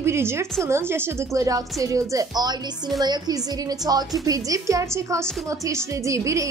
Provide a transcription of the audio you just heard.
Bridgerton'ın yaşadıkları aktarıldı. Ailesinin ayak izlerini takip edip gerçek aşkın ateşlediği bir